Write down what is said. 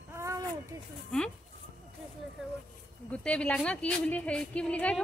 গোটেইবিলাক ন? কি বুলি, হেৰি কি বুলি কয়?